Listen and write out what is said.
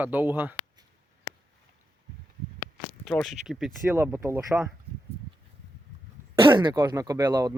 Довга. Трошечки підсіла, бо то лоша. Не кожна кобила одна.